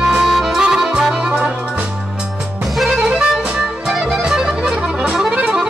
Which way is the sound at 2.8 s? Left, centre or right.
Centre.